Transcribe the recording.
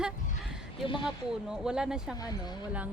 Yung mga puno, wala na siyang ano, walang